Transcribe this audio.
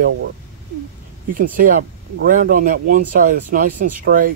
You can see I ground on that one side, it's nice and straight.